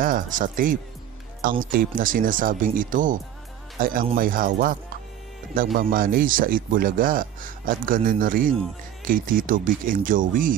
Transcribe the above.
Sa tape. Ang tape na sinasabing ito ay ang may hawak at nagmamanage sa Eat Bulaga at ganoon na rin kay Tito Vic and Joey.